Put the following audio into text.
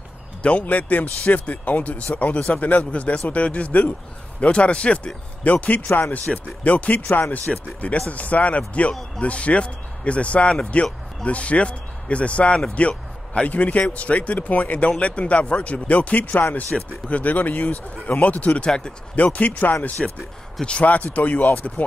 Don't let them shift it onto something else, because that's what they'll just do. They'll try to shift it. They'll keep trying to shift it. They'll keep trying to shift it. That's a sign of guilt. The shift is a sign of guilt. The shift is a sign of guilt. How do you communicate? Straight to the point, and don't let them divert you. They'll keep trying to shift it because they're going to use a multitude of tactics. They'll keep trying to shift it to try to throw you off the point.